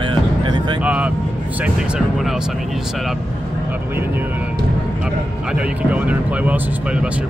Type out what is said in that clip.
Anything? Same thing as everyone else. I mean, he just said, I believe in you, and I know you can go in there and play well, so just play the best of your